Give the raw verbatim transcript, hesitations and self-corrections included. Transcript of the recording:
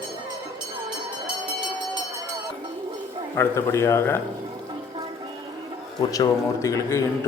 அடுத்தபடியாக உற்சவ மூர்த்திகளுக்கு இன்று.